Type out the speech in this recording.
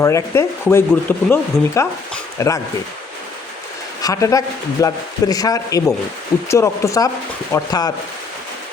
রাখতে খুবই গুরুত্বপূর্ণ ভূমিকা রাখবে। Heart attack, blood pressure এবং উচ্চ রক্তচাপ অর্থাৎ।